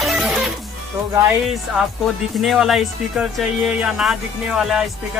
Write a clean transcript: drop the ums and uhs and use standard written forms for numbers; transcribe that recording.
तो गाइस आपको दिखने वाला स्पीकर चाहिए या ना दिखने वाला स्पीकर?